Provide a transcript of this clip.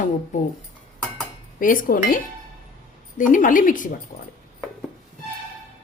ఉప్పు వేసుకొని దీన్ని మళ్ళీ మిక్సీ పట్టుకోవాలి.